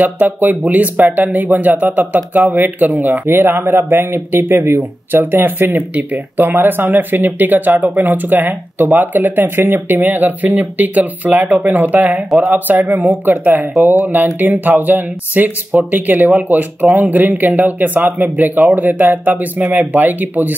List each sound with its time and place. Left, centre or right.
0.0 s speech: right
4.6 s speech: right
5.1 s speech: right